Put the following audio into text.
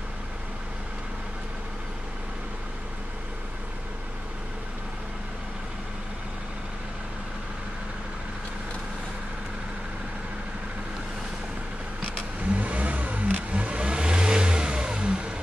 (no speech)